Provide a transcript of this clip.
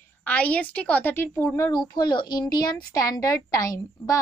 IST কথাটির পূর্ণ রূপ হল Indian standard time বা।